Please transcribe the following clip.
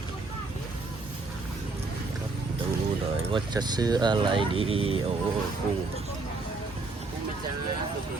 ครับดูหน่อยว่าจะซื้ออะไรดี โอ้กุ้ง กุ้งไหมจ้าสด